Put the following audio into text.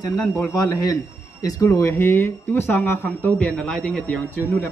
Chan nan bol val hin school o hi tu sanga khang to ben lai ding he tiang chu nu le.